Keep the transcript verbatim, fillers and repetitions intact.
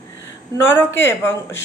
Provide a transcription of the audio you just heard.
নরকে এবং।